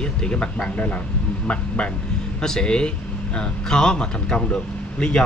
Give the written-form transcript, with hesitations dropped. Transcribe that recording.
Thì cái mặt bằng đây là mặt bằng nó sẽ khó mà thành công được. Lý do.